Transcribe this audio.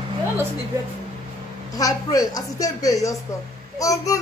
You no see the beg food. I pray as you take pay your store. Oh, good.